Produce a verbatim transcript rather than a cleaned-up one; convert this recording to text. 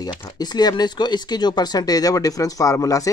दिया था, इसलिए हमने इसको इसकी जो परसेंटेज है वो डिफरेंस फार्मूला से।